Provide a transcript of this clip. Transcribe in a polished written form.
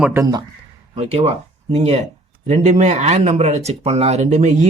மட்டும்தான். ஓகேவா? நீங்கள் ரெண்டுமே ஆன் நம்பரை செக் பண்ணலாம், ரெண்டுமே.